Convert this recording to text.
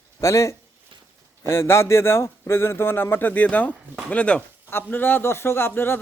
তাহলে দাও, দিয়ে দাও, প্রয়োজনে তোমার নাম্বারটা দিয়ে দাও, বলে দাও। আপনারা দর্শক, আপনারা।